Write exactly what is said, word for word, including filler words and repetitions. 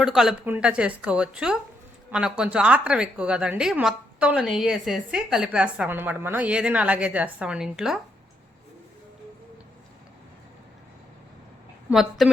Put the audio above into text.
కలుపుకుంటా చేసుకోవచ్చు. మనకు కొంచెం ఆత్రం ఎక్కువ కదండి, మొత్తంలో నెయ్యి వేసేసి కలిపేస్తాం అనమాట. మనం ఏదైనా అలాగే చేస్తామండి ఇంట్లో. మొత్తం.